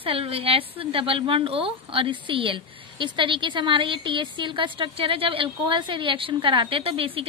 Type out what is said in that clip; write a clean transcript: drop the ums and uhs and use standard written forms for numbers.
S double bond O और Cl। इस तरीके से हमारा ये THCl का स्ट्रक्चर है। जब अल्कोहल से रिएक्शन कराते हैं तो बेसिकली।